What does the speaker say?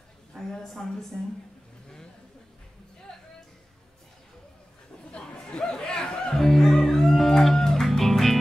I got a song to sing.